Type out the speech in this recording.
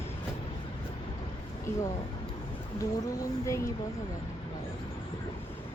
이거 노루궁뎅이 버섯 아닌가요?